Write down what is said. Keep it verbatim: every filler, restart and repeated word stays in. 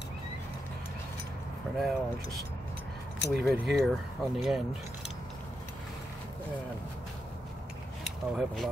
For now, I'll just leave it here on the end, and I'll have a lot.